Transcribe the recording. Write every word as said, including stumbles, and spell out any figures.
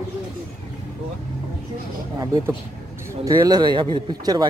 अभी तो ट्रेलर है, अभी तो पिक्चर बाकी.